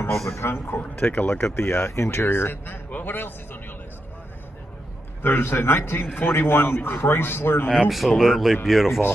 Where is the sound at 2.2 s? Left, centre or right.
Left.